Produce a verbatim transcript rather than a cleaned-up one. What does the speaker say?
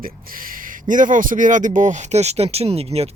Nie dawał sobie rady, bo też ten czynnik nie